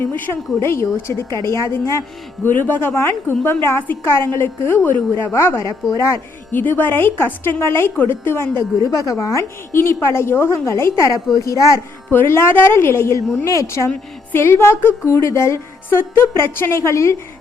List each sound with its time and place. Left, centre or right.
0.0 s a woman's voice: left
2.4 s a woman's voice: left
6.5 s a woman's voice: left
8.8 s a woman's voice: left
12.1 s a woman's voice: left
14.3 s a woman's voice: left